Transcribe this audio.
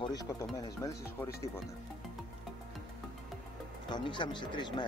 Χωρίς σκοτωμένες μέλισσες, χωρίς τίποτα. Το ανοίξαμε σε 3 μέρες.